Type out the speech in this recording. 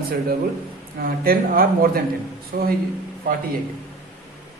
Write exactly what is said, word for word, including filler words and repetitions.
Considerable uh, ten or more than ten. So forty-eight.